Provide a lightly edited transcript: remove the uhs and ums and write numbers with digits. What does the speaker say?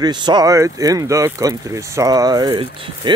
Countryside, in the countryside.